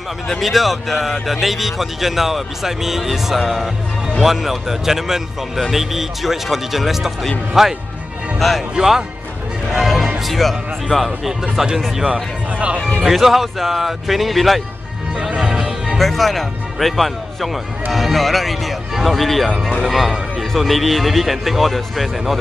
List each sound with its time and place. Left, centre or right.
0.4 s a man's voice: centre
8.4 s a man's voice: centre
9.7 s music: centre
10.2 s a man's voice: centre
12.1 s speech: right
13.0 s a man's voice: centre
15.1 s music: centre
16.0 s a man's voice: centre